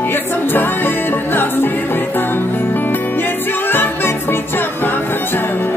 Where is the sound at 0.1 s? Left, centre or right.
Left.